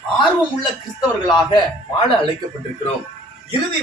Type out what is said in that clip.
ஆர்வம் உள்ள கிறிஸ்தவர்களாக வாழ அழைக்கப்பட்டிருக்கிறோம். இறுதி.